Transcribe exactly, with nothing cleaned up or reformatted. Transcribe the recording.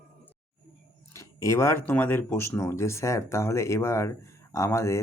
এবার তোমাদের প্রশ্ন যে স্যার, তাহলে এবার আমাদের।